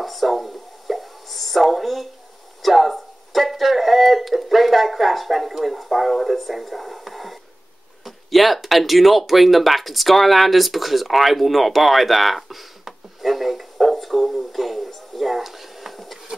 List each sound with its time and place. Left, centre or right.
0.0 s plop: centre
2.6 s a sound: centre
8.0 s speech: centre